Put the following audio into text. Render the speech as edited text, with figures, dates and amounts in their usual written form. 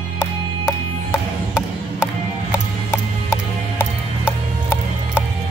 (no speech)